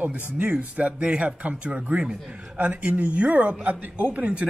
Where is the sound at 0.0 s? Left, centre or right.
Right.